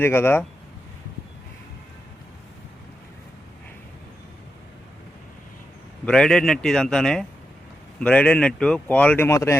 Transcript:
కదా. Braided net ఇదంతానే braided net quality మాత్రం.